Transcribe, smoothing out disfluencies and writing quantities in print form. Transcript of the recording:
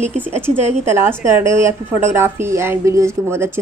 किसी अच्छी जगह की तलाश कर रहे हो या फिर photography and videos के बहुत अच्छे।